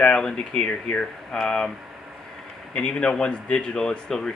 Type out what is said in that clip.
Dial indicator here, and even though one's digital, it still